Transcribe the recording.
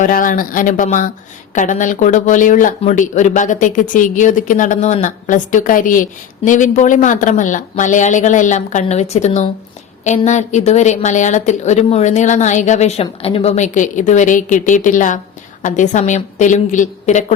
ഒരാളാണ് അനുപമ. കടന്നൽക്കൂട് പോലെയുള്ള മുടി ഒരു ഭാഗത്തേക്ക് ചീകിയൊതുക്കി നടന്നുവന്ന +2കാരിയെ നിവിൻ പോളി മാത്രമല്ല മലയാളികളെല്ലാം കണ്ണുവെച്ചിരുന്നു. എന്നാൽ ഇതുവരെ മലയാളത്തിൽ ഒരു മുഴുനീള നായികാവേഷം അനുപമയ്ക്ക് ഇതുവരെ കിട്ടിയിട്ടില്ല. അതേസമയം തെലുങ്കിൽ തിരക്കുള്ള